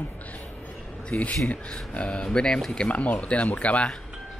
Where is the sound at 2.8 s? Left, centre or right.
Left.